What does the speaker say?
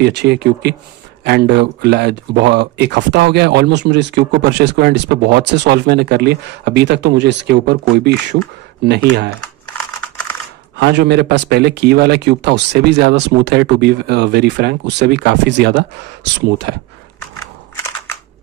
अच्छी है क्यूब की। एंड एक हफ्ता हो गया ऑलमोस्ट मुझे इस क्यूब को परचेज को, एंड इस पर बहुत से सॉल्व मैंने कर लिए, अभी तक तो मुझे इसके ऊपर कोई भी इशू नहीं आया। हाँ, जो मेरे पास पहले की वाला क्यूब था उससे भी ज़्यादा स्मूथ है, to be very Frank, उससे भी काफ़ी ज़्यादा स्मूथ है।